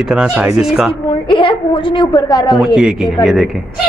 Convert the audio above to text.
इतना साइज इसका। ये पूंछ नहीं ऊपर कर रहा हूँ, ये की है, ये देखें।